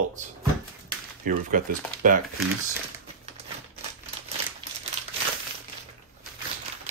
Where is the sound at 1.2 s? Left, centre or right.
Right.